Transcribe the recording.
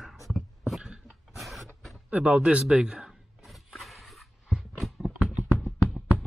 About this big.